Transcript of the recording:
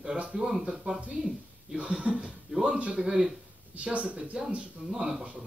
Распиваем этот портвейн, и он что-то говорит, сейчас это тянет, что-то, ну, она пошла.